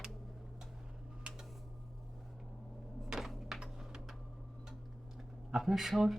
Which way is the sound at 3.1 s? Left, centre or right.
Centre.